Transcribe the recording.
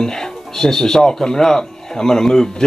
Since it's all coming up, I'm going to move